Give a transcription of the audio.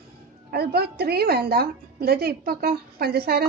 അതിപ്പോൾ ഇത്രയും വേണ്ട, എന്താ വെച്ചാൽ ഇപ്പൊക്കെ പഞ്ചസാര.